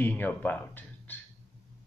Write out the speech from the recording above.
About it.